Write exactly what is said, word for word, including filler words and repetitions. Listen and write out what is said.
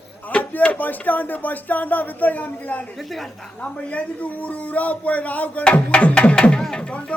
அப்படியே bus stand bus ஸ்டாண்டா வித்த காமிக்கலான்னு. With காட்டுதா? நம்ம எதுக்கு ஊர் ஊரா போய் ராவு கண்டு ஊசி தொண்டை.